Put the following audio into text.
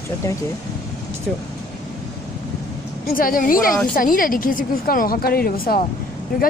やってみて。ちょっと。じゃあでも2台でさ、2台で計測不可能を測れればさ、ガ